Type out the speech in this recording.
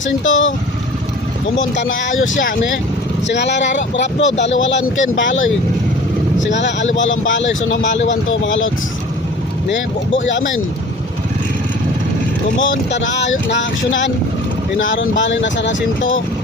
Jacinto. Komon ta naayos ya, ne? Singa la rough road, aliwa lan ken baley. Singa la aliwa lan baley so namaliwan to, mga lods. Ne, bukbuk ya amin. Komon ta naaksyonan, inaron baley na San Jacinto.